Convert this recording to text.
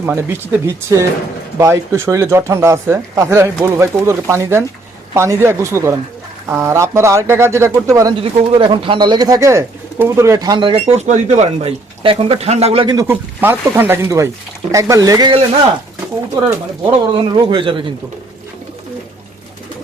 মানে বৃষ্টিতে ভিজছে বা একটু শরীরে জ্বর ঠান্ডা আছে, তাহলে আমি বলবো ভাই কবুতরকে পানি দেন, পানি দিয়ে গোসল করেন। আর আপনারা আরেকটা কাজ যেটা করতে পারেন, যদি কবুতর এখন ঠান্ডা লেগে থাকে, কবুতরকে ঠান্ডা লেগে কোর্স করে দিতে পারেন ভাই। এখনকার ঠান্ডাগুলো কিন্তু খুব মারাত্মক ঠান্ডা কিন্তু ভাই, একবার লেগে গেলে না কবুতরের মানে বড় বড় ধরনের রোগ হয়ে যাবে কিন্তু।